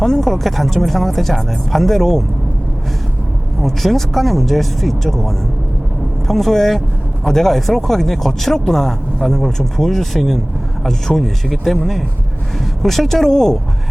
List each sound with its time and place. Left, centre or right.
0.0 s speech: centre
3.6 s speech: centre